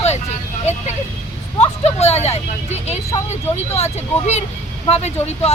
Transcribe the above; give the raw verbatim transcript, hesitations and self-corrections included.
হয়েছে। এর থেকে স্পষ্ট বোঝা যায় যে এর সঙ্গে জড়িত আছে, গভীরভাবে জড়িত।